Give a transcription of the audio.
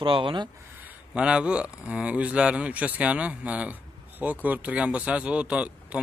Tuprog'ini mana bu o'zlarini uchastkani mana xo'p ko'rib turgan bo'lsangiz, u.